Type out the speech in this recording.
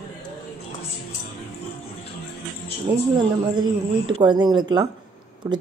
நீங்களும் அந்த மாதிரி உங்கள் வீட்டு குழந்தைங்களுக்கெல்லாம்.